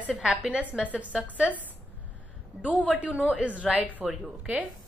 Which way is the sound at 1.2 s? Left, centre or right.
Right.